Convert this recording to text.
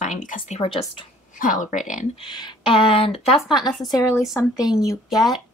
Because they were just well written. And that's not necessarily something you get.